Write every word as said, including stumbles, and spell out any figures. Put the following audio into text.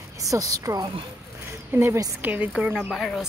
He's so strong. He never scared with coronavirus.